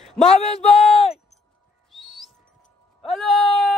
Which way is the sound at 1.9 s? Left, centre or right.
Centre.